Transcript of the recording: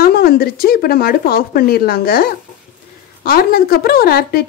வந்துருச்சு. இப்போ நம்ம அடுப்பு ஆஃப் பண்ணிடலாங்க. ஆறுனதுக்கப்புறம் ஒரு ஏர்டைட்